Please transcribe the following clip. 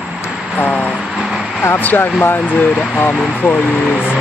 Abstract-minded employees.